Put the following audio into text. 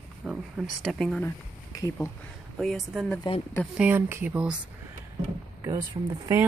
Oh, I'm stepping on a cable. Oh yeah, so then the fan cables goes from the fan.